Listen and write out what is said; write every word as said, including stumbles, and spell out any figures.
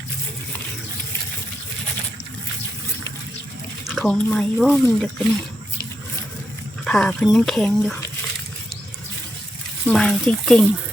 ของใหม่ว่ามันเด็กนี่ ผ่าเพิ่นยังแข็งอยู่ ใหม่จริงๆ